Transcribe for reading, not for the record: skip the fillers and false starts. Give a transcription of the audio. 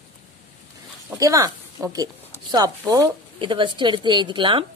ஓகேவா? Okay. So அப்போ இதை ஃபர்ஸ்ட் எடுத்து எழுதிக்கலாம்.